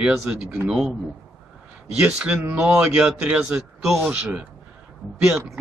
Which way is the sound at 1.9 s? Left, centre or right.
Centre.